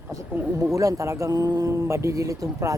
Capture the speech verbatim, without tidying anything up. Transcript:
Kasi kung umuulan, talagang madidili itong project.